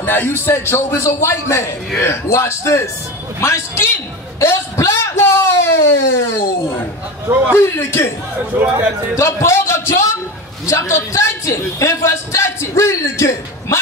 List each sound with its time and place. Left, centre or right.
0.0 s a man's voice: left
7.5 s a man's voice: left
8.5 s a man's voice: right
9.1 s a man's voice: left